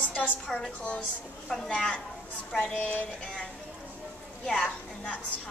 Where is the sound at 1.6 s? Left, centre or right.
Centre.